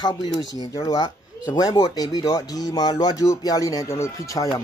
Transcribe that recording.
ခောက်ပြီးလို့ရှိရင် ကျွန်တော်တို့က စားပွဲပေါ်တင်ပြီးတော့ ဒီမှာ လွှကျိုးပြားလေးနဲ့ ကျွန်တော်တို့ ဖိချရ။